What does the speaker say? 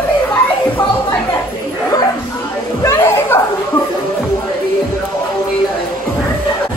Why are you both like that?